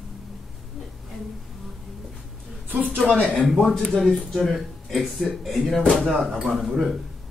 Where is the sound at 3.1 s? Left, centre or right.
Centre.